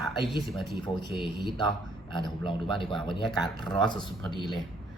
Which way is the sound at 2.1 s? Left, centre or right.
Centre.